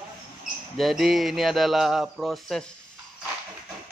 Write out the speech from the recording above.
Jadi ini adalah proses.